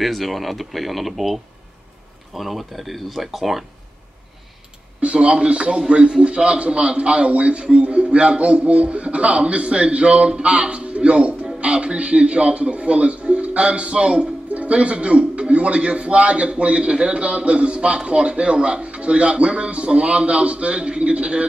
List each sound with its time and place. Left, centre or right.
0.0 s speech: centre
5.0 s a man's voice: right